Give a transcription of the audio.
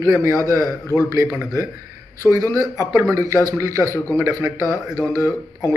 இன்றியமையாத role play பண்ணுது. So இது வந்து upper middle class, middle class இருக்கவங்க டெஃபினட்டாக இது வந்து அவங்க.